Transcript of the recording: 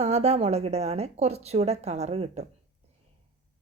സാധാ മുളകിടുകയാണെങ്കിൽ കുറച്ചുകൂടെ കളറ് കിട്ടും.